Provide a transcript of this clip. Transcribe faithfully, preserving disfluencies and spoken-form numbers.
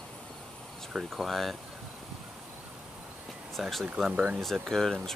It's pretty quiet. It's actually Glen Burnie zip code, and it's